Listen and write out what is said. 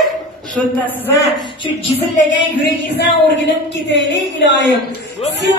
Shu yerdasiz, shu jizillagan yuragingizdan o'rgilib ketaylik, iloyim.